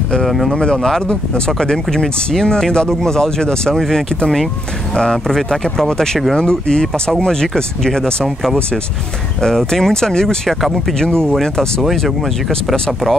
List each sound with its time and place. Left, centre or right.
0.2 s speech: centre
0.8 s speech: centre
9.4 s speech: centre
11.9 s speech: centre